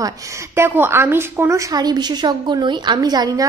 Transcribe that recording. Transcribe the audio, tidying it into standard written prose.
হয়। দেখো, আমি কোনো শাড়ি বিশেষজ্ঞ নই, আমি জানি না।